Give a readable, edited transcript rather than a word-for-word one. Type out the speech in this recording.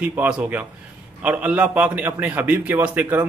पास हो गया। और अल्लाह पाक ने अपने हबीब के वास्ते करम।